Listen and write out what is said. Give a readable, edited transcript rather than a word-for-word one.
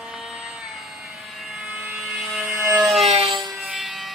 (no speech)